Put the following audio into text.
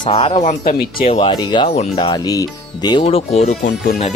సారవంతమిచ్చే వారిగా ఉండాలి. దేవుడు కోరుకుంటున్నది.